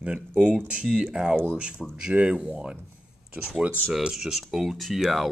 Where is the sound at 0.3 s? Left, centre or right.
Right.